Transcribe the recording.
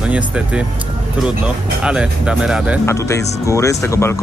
No niestety, trudno, ale damy radę. A tutaj z góry, z tego balkonu.